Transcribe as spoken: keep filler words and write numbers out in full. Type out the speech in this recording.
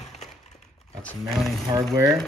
Got some mounting hardware.